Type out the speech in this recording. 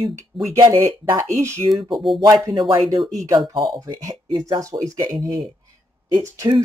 We get it, that is you, but we're wiping away the ego part of it. That's what he's getting here. It's two